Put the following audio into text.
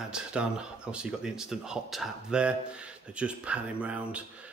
Done. Obviously you've got the instant hot tap there. So just panning round.